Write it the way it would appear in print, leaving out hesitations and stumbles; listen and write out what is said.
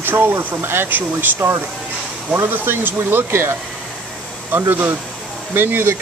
Controller from actually starting. One of the things we look at under the menu that